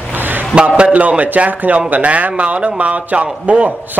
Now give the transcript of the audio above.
បើពិតលោកម្ចាស់ខ្ញុំកណាមកនឹងមកចង់បួស។